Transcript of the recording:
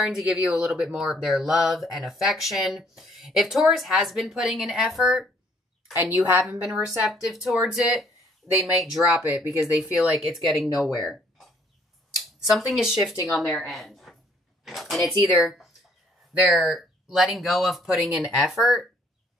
To give you a little bit more of their love and affection. If Taurus has been putting in effort and you haven't been receptive towards it, they might drop it because they feel like it's getting nowhere. Something is shifting on their end. And it's either they're letting go of putting in effort.